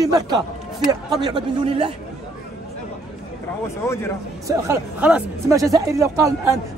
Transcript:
مكة في قبر يعبد من دون الله؟ هو سعودي. خلاص اسمها جزائري لو قال الآن.